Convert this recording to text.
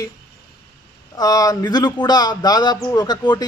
నిధులు కూడా దాదాపు 1 కోటి.